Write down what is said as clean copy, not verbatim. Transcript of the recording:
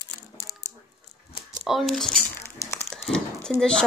Und sind das.